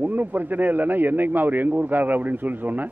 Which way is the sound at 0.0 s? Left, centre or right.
Right.